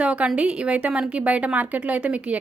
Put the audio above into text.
అవ్వకండి. ఇవైతే మనకి బయట మార్కెట్లో అయితే మీకు.